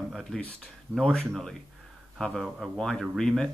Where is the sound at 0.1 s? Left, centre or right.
Centre.